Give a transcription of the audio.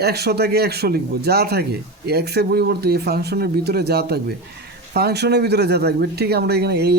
100 থাকে 100 লিখবো, যা থাকে এক্সের পরিবর্তে এই ফাংশনের ভিতরে যা থাকবে, ফাংশনের ভিতরে যা থাকবে, ঠিক আমরা এখানে এই।